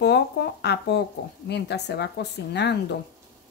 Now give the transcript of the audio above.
Poco a poco, mientras se va cocinando.